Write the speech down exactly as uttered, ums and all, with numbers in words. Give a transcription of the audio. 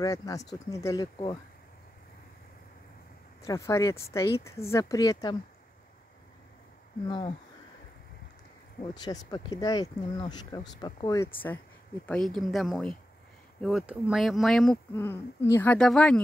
От нас тут недалеко. Трафарет стоит с запретом. Но вот сейчас покидает немножко, успокоится, и поедем домой. И вот моему негодованию.